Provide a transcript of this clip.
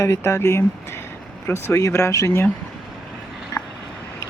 В Італії про свої враження.